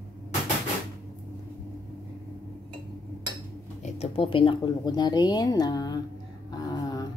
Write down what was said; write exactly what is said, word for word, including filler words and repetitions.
Ito po, pinakulo ko na rin na uh,